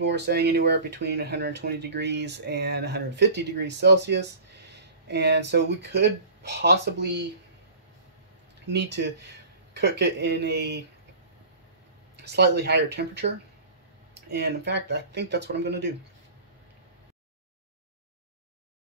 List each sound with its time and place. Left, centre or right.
0.0 s speech: right
8.6 s speech: right
12.2 s speech: right
14.3 s speech: right